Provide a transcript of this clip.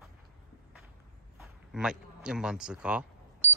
うまい。4番通過。